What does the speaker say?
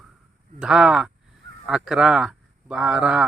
10, 11, 12.